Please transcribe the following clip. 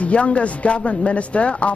Youngest government minister.